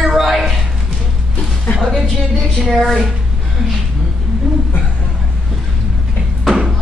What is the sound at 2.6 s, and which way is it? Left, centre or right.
Speech, centre.